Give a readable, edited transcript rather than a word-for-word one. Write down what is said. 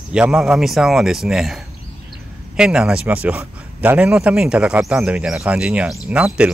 山上さんはですね、変な話しますよ。誰のために戦ったんだみたいな感じにはなってる。